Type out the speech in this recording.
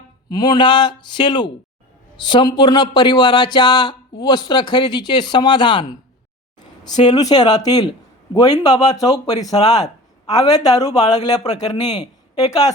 मोंढा, सेलू. संपूर्ण परिवाराच्या वस्त्र खरेदीचे समाधान. सेलू शहरातील गोविंदबाबा चौक परिसरात अवैध दारू बाळगल्याप्रकरणी एका.